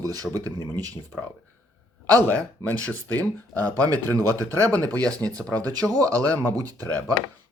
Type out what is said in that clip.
Будеш робити мнемонічні вправи. Але менше з тим, пам'ять тренувати треба, не пояснюється, правда, чого, але, мабуть, треба.